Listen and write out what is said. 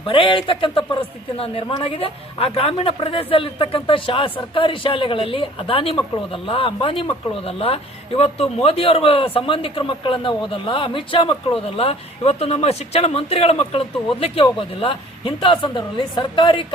ಬರೇ ಎಳಿತಕ್ಕಂಥ ಪರಿಸ್ಥಿತಿನ ನಿರ್ಮಾಣ ಆಗಿದೆ. ಆ ಗ್ರಾಮೀಣ ಪ್ರದೇಶದಲ್ಲಿರ್ತಕ್ಕಂಥ ಸರ್ಕಾರಿ ಶಾಲೆಗಳಲ್ಲಿ ಅದಾನಿ ಮಕ್ಕಳು ಓದಲ್ಲ, ಅಂಬಾನಿ ಮಕ್ಕಳು ಓದಲ್ಲ, ಇವತ್ತು ಮೋದಿಯವರ ಸಂಬಂಧಿಕರ ಮಕ್ಕಳನ್ನು ಓದಲ್ಲ, ಅಮಿತ್ ಶಾ ಮಕ್ಕಳು ಓದಲ್ಲ, ಇವತ್ತು ನಮ್ಮ ಶಿಕ್ಷಣ ಮಂತ್ರಿಗಳ ಮಕ್ಕಳಂತೂ ಓದಲಿಕ್ಕೆ ಹೋಗೋದಿಲ್ಲ. ಇಂತಹ ಸಂದರ್ಭದಲ್ಲಿ ಸರ್ಕಾರಿ.